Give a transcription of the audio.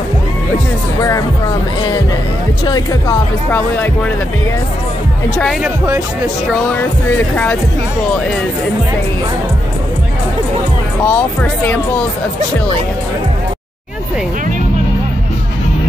Which is where I'm from, and the chili cook-off is probably like one of the biggest. And trying to push the stroller through the crowds of people is insane. All for samples of chili. Dancing.